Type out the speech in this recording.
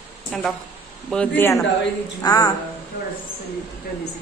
കണ്ടോ, ബർത്ത്ഡേ ആണ്. ആ.